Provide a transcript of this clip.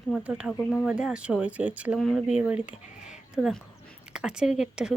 একমাত্র ঠাকুরমা বাদে আর সবাই চেয়েছিলাম আমরা বিয়ে বাড়িতে। তো দেখো কাচের গেটটা।